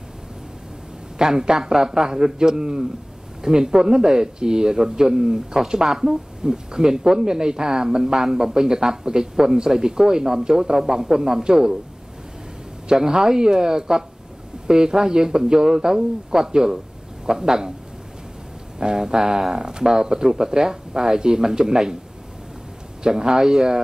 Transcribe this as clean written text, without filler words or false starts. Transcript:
កាន់កាប់ប្រើប្រាស់រថយន្តគ្មានពន្ធនោះ ដែលជារថយន្តខុសច្បាប់នោះ គ្មានពន្ធមានន័យថាមិនបានបំពេញកាតព្វកិច្ចពន្ធស្ដីពីគយនាំចូល ត្រូវបង់ពន្ធនាំចូល។ ចឹងហើយគាត់ពេលខ្លះយើងពន្យល់ទៅ គាត់យល់ គាត់ដឹងថាបើប្រទ្រុសប្រត្រះប្រហែលជាមិនចំណេញ។ ចឹងហើយ។